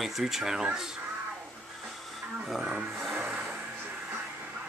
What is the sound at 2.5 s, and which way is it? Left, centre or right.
Vehicle, centre.